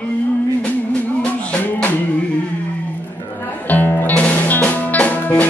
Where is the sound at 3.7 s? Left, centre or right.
Left.